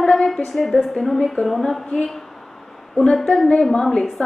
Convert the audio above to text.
कांगड़ा में पिछले 10 दिनों में कोरोना के 69 नए मामले।